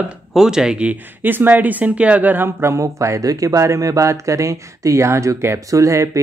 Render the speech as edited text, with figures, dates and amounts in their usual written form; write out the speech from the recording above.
हो जाएगी। इस मेडिसिन के अगर हम प्रमुख फायदों के बारे में बात करें तो यहाँ जो कैप्सूल है।